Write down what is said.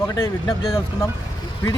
ఒకటి విజ్ఞప్తి చేయదలుచుకున్నాం.